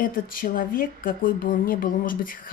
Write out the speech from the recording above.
Этот человек, какой бы он ни был, он может быть.